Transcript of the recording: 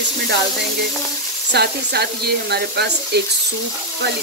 इसमें डाल देंगे। साथ ही साथ ये हमारे पास एक सूप वाली।